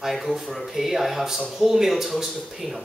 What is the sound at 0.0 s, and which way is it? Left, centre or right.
Speech, centre.